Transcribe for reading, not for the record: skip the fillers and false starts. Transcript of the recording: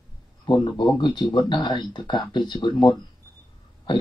មុនដំបូងគឺជីវិតហ្នឹងឯងទៅការពីជីវិតមុន។